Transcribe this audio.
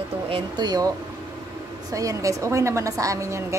Lutuin, tuyo. So, ayan guys, okay naman na sa amin yan guys.